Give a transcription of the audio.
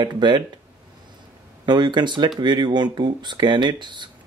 Bed. Now you can select where you want to scan it.